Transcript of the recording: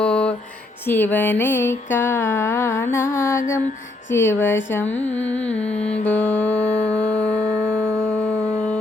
ശിവനെ കാണാകം ശിവശംഭോ.